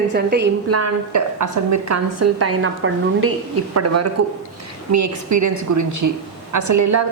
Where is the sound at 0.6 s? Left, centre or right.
Right.